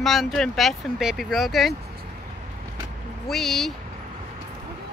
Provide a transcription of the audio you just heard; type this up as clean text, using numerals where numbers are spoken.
Amanda and Beth and baby Rogan. We